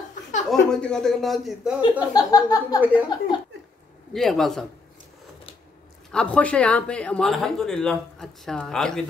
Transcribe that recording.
او مچ ن٘ا دیکھہ نہ چی تا۔ जी इकबाल साहब, आप खुश हैं यहाँ पे ओमान में? अल्हम्दुलिल्लाह। अच्छा। आपकी।